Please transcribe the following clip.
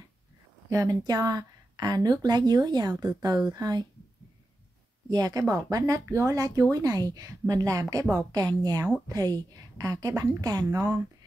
Rồi mình cho nước lá dứa vào từ từ thôi. Và cái bột bánh ít gói lá chuối này mình làm cái bột càng nhão thì cái bánh càng ngon.